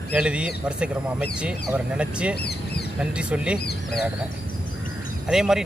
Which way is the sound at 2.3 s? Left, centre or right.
Left.